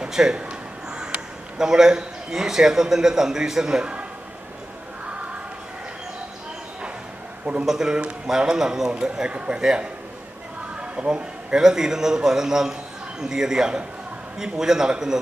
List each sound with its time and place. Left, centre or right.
0.0 s a man's voice: centre
7.6 s a man's voice: centre
10.8 s a sound: right
11.5 s a man's voice: centre